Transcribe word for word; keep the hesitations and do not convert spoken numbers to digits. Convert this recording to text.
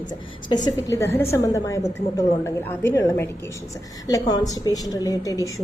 Specifically ദഹന സംബന്ധമായ ബുദ്ധിമുട്ടുകളുണ്ടെങ്കിൽ അതിനുള്ള മെഡിക്കേഷൻസ്, അല്ലെ constipation related issue.